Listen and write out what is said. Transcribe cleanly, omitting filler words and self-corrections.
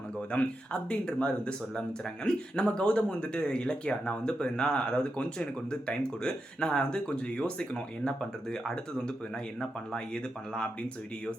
கௌதம் அப்படின்ற மாதிரி வந்து சொல்ல ஆரம்பிச்சுறாங்க. நம்ம கௌதம் வந்துட்டு, இலக்கியா நான் வந்து பார்த்தீங்கன்னா, அதாவது கொஞ்சம் எனக்கு வந்து டைம் கொடு. நான் வந்து கொஞ்சம் யோசிக்கணும். என்ன பண்றது? அடுத்தது வந்து பார்த்தீங்கன்னா என்ன பண்ணலாம்? ஏது பண்ணலாம்? அப்படின்னு சொல்லிட்டு.